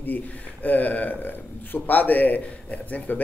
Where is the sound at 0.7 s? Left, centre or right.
Left.